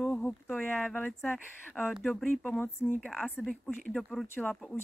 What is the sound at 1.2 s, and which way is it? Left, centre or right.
Speech, left.